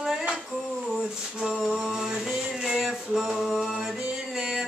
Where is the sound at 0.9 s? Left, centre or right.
Centre.